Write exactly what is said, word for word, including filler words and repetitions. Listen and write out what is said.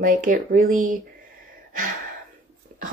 Like, it really...